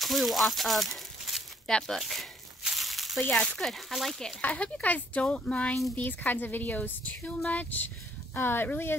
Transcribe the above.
Clue off of that book. But yeah, it's good. I like it. I hope you guys don't mind these kinds of videos too much. It really is.